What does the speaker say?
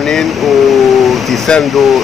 وتساندوا.